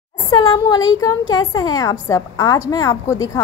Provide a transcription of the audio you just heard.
अस्सलामुअलैकुम, कैसे हैं आप सब। आज मैं आपको दिखा